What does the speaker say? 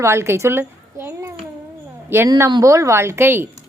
வாழ்க்கை சொல்லு. எண்ணம் போல் வாழ்க்கை.